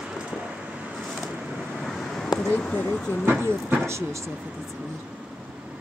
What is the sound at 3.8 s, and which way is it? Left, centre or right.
Speech, right.